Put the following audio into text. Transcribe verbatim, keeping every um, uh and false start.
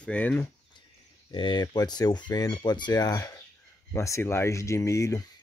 Feno, é, pode ser o feno, pode ser a, uma silagem de milho.